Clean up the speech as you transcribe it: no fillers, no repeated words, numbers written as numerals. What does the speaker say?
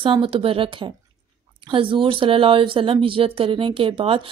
मुतबर्रक है। हज़ूर सल्लल्लाहु अलैहि वसल्लम हिजरत करने के बाद।